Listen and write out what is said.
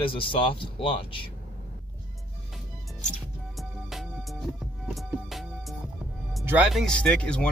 As a soft launch. Driving stick is one